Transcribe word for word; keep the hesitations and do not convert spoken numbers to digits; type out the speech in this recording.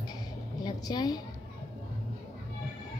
लग जाए।